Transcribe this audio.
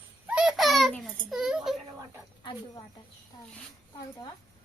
అద్దు water తాగుతావా?